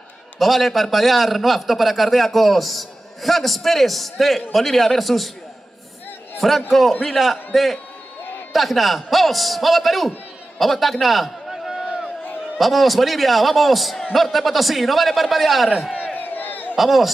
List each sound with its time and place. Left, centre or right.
0.4 s a man's voice: centre
6.3 s a man's voice: centre
11.5 s a sound: centre
12.5 s a man's voice: centre
16.2 s crowd: left
16.7 s a man's voice: centre